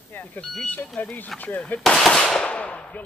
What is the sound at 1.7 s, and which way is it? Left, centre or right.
Speech, left.